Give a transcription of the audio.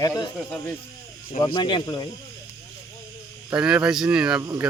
Government employee. তাই পাইছি নি না?